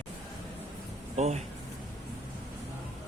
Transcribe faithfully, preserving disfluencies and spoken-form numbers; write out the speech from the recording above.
โอ้ย